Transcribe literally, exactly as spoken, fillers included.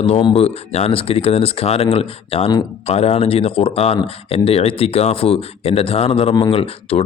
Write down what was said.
നോമ്പ്, ഞാൻ നിസ്കരിക്കുന്ന നിസ്കാരങ്ങൾ, ഞാൻ പാരായണം ചെയ്യുന്ന ഖുർആൻ, എന്റെ ഇഅ്തികാഫ്, എന്റെ ദാനധർമ്മങ്ങൾ.